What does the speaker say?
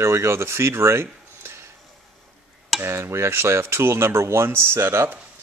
There we go, the Feedrate. And we actually have tool number 1 set up.